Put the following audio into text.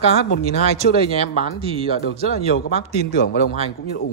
KH 1200 trước đây nhà em bán thì được rất là nhiều các bác tin tưởng và đồng hành cũng như ủng.